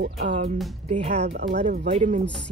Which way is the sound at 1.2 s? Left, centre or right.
Right.